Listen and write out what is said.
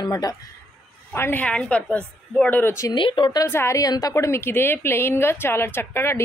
అనమాట. And hand purpose border వచ్చింది. Total sari అంతా కూడా మీకు ఇదే ప్లెయిన్గా చాలా చక్కగా.